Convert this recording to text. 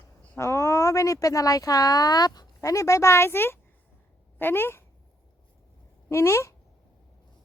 โอ้เบนนี่เป็นอะไรครับเบนนี่ bye bye สิ เบนนี่ นี่นี่